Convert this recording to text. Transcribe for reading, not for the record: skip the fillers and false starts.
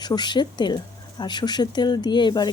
সর্ষের তেল। আর সর্ষের তেল দিয়ে এবার।